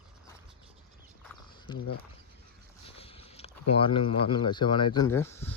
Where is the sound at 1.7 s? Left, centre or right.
Centre.